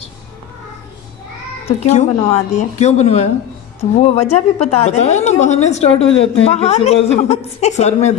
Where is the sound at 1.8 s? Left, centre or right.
Left.